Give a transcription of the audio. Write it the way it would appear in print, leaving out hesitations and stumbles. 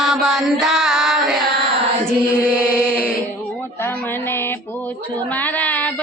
બંધાવ્યા જીરે. હું તમને પૂછું મારા.